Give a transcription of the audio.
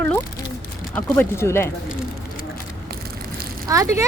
ഉള്ളൂ. അക്കു പറ്റിച്ചു അല്ലേ?